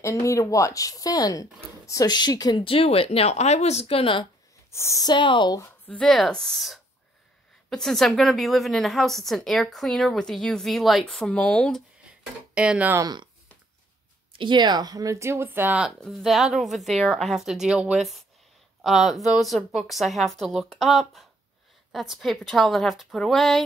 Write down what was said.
And me to watch Finn so she can do it. Now, I was gonna sell this, but since I'm gonna be living in a house, it's an air cleaner with a UV light for mold. And, yeah, I'm gonna deal with that. That over there I have to deal with. Those are books I have to look up. That's paper towel that I have to put away.